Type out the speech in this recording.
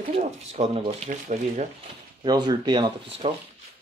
Cadê a nota fiscal do negócio? Já estraguei já? Já usurpei a nota fiscal?